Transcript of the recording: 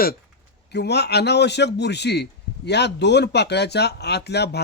किंवा अनावश्यक बुरशी या दोन पाकळ्याच्या आतल्या भागात.